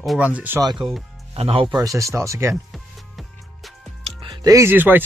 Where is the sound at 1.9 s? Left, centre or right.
Right.